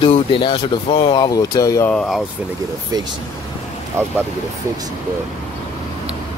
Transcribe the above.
Dude didn't answer the phone. I was gonna tell y'all I was finna get a fixie. I was about to get a fixie, but.